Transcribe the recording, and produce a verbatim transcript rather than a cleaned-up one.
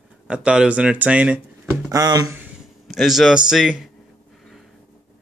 I thought it was entertaining. Um, as y'all see,